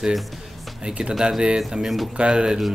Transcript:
Hay que tratar de también buscar